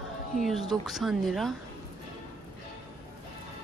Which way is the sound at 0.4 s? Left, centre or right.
Centre.